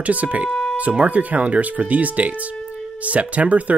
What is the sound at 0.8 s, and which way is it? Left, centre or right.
Speech, right.